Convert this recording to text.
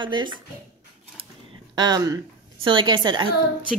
On this. So like I said, to